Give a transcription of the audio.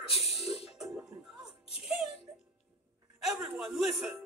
Oh, Ken! Everyone, listen!